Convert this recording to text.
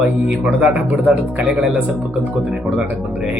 ಈ ಹೊಡೆದಾಟ ಬಡದಾಟದ ಕಲೆಗಳೆಲ್ಲ ಸ್ವಲ್ಪ ಕಲ್ತ್ಕೋತಾನೆ. ಹೊಡೆದಾಟಕ್ಕೆ ಬಂದ್ರೆ.